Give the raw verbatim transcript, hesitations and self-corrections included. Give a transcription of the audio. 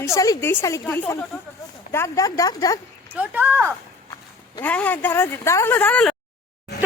দুই শালিক, দুই শালিক, দুই শালিক। ডাক ডাক ডাক ডাক। টোটো। হ্যাঁ হ্যাঁ, দাঁড়া, দাঁড়ালো দাঁড়ালো।